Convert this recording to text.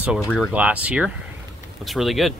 So a rear glass here. Looks really good.